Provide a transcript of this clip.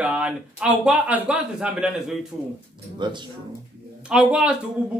Ingane azikwazi zihambelane zoyi-two. That's true. Awukwazi.